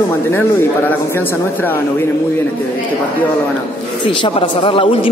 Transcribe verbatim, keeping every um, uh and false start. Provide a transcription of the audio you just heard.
Mantenerlo, y para la confianza nuestra nos viene muy bien este, este partido haberlo ganado. Sí, ya para cerrar la última.